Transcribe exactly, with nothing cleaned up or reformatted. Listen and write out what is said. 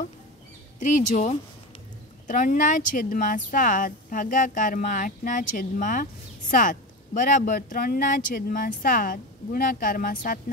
ત્રીજો, ત્રણના છેદમાં સાત ભાગાકારમાં આઠના છેદમાં સાત બરાબર ત્રણના છેદમાં સાત ગુણાકારમાં સાતના.